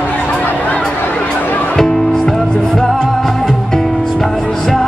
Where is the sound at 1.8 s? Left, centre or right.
Centre.